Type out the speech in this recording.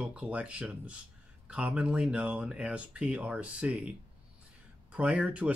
Collections, commonly known as PRC. Prior to